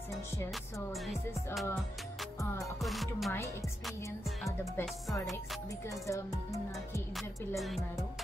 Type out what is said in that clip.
Essential. So this is, according to my experience, the best products because నాకు ఇద్దరు పిల్లలు ఉన్నారు.